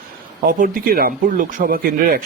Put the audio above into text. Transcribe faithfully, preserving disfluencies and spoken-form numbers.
অপরদিকে রামপুর লোকসভা কেন্দ্রের।